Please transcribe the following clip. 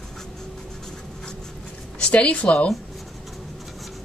Steady flow.